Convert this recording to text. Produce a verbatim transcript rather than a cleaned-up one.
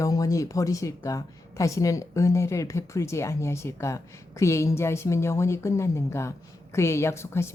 영원히 버리실까? 다시는 은혜를 베풀지 아니하실까? 그의 인자하심은 영원히 끝났는가? 그의 약속하심.